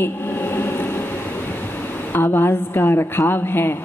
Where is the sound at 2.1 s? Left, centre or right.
Left.